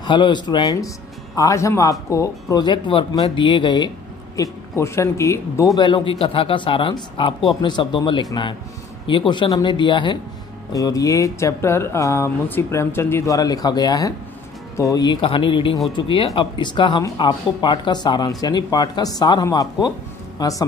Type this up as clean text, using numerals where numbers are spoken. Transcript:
Hello students, आज हम आपको प्रोजेक्ट वर्क में दिए गए एक क्वेश्चन की दो बैलों की कथा का सारांश आपको अपने शब्दों में लिखना है। ये क्वेश्चन हमने दिया है और ये चैप्टर मुंशी प्रेमचंद जी द्वारा लिखा गया है। तो ये कहानी रीडिंग हो चुकी है। अब इसका हम आपको पाठ का सारांश यानी पाठ का सार हम आपको।